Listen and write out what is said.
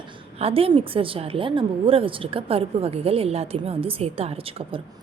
அதே மிக்சர் ஜாரில் நம்ம ஊற வச்சுருக்க பருப்பு வகைகள் எல்லாத்தையுமே வந்து சேர்த்து அரைச்சிக்க போகிறோம்.